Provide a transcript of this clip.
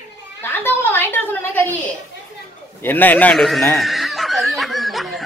நான் தான் உங்களை வாங்கிட்டு வர சொன்னேனே கறி. என்ன என்ன வாங்கிட்டு வர சொன்னேன்? கறி வாங்கிட்டு வர சொன்னேன்ல.